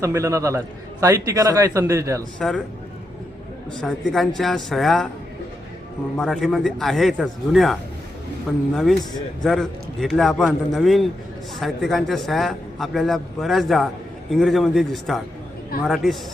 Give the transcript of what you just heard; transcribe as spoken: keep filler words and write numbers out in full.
संमेलनात आलात, साहित्यिकांना काय संदेश द्याल? सर, साहित्यिकांच्या सह्या मराठीमध्ये आहेतच जुन्या, पण नवीन जर घेतल्या आपण तर नवीन साहित्यिकांच्या सह्या आपल्याला बऱ्याचदा इंग्रजीमध्ये दिसतात. मराठी.